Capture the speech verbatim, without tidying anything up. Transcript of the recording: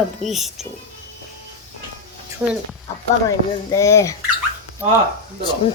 보이시죠? 저는 아빠가 있는데 아 힘들어. 지금.